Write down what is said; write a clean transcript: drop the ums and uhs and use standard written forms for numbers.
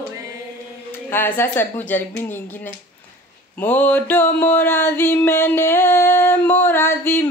Haya, sasa hebu jaribini ingine. Mũndũ mũrathime nĩ mũrathime.